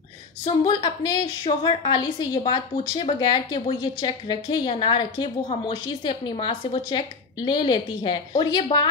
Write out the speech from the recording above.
सुंबुल अपने शौहर आली से ये बात पूछे बगैर कि वो ये चेक रखे या ना रखे, वो खामोशी से अपनी माँ से वो चेक ले लेती है और ये बात।